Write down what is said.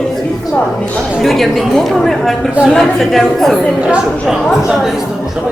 Людям відмовили, а пропонується для аукціону.